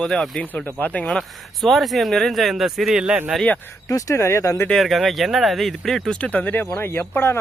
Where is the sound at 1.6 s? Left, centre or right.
Centre.